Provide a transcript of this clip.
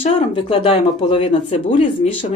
Шаром викладаємо половину цибулі, змішаної.